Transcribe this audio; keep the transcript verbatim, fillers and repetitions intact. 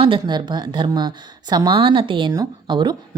ಧರ್ಮ ಧರ್ಮ ಸಮಾನತೆಯನ್ನು ಅವರು.